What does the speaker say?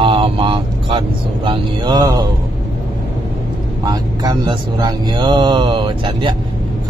Makan surang yo. Makanlah surang yo. Caliak.